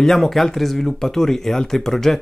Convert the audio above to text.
Vogliamo che altri sviluppatori e altri progetti